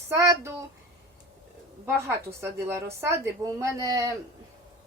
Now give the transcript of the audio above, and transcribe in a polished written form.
Розсаду. Багато садила розсади, бо в мене.